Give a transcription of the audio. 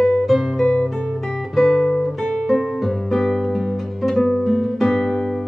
(no speech)